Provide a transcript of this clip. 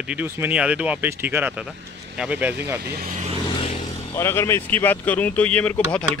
थी उसमें नहीं आती, तो वहाँ पे स्टिकर आता था, यहाँ पे बैजिंग आती है। और अगर मैं इसकी बात करूँ तो ये मेरे को बहुत हल्का।